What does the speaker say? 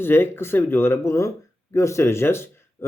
Size kısa videolara bunu göstereceğiz.